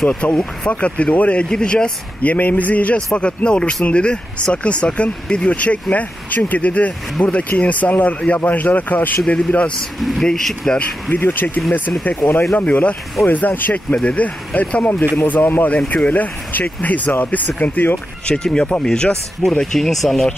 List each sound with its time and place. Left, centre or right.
0.0 s speech: centre
9.9 s speech: centre
11.1 s speech: left
12.5 s speech: left
18.2 s speech: centre